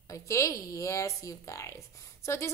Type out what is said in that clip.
Okay, yes, you guys. So this